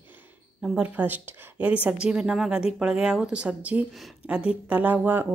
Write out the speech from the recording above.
Number first, यदि सब्जी में नमक अधिक पड़ गया हो तो सब्जी अधिक तला हुआ।